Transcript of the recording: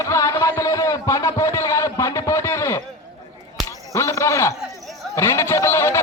అనుమతి లేదు. బండ పోటీలు కాదు, బండి పోటీలు. ఉండు కూడా రెండు చేతుల్లో.